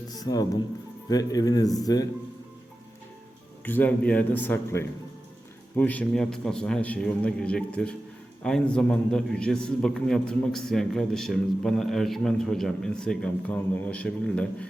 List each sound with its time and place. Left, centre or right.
0.1 s speech: centre
3.7 s a man's voice: centre